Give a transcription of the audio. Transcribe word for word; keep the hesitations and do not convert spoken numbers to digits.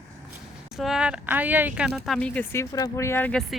তো আর আইয়া এখানে আমি গেছি পুরাপুরি আর গেছি।